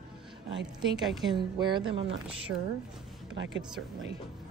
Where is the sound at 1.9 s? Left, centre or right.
Right.